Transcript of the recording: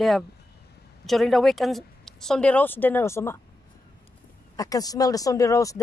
They have during the week and Sunday roast dinner. So I can smell the Sunday roast.